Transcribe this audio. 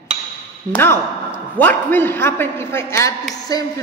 Now, what will happen if I add the same